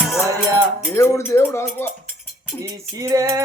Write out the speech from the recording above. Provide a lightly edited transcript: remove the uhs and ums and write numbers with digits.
దేవుడు దేవుడు అనుకో. ఈ చీరే.